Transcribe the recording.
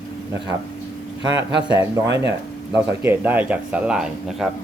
นะครับ ถ้าแสงน้อยเนี่ยเราสังเกตได้จากสาหร่ายนะครับ